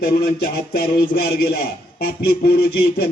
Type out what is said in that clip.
तरुणांच्या हातचा रोजगार गेला. आपली पोरं जी इथं.